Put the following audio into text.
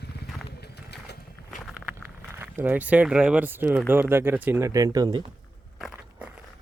Right side drivers door దగ్గర చిన్న dent ఉంది.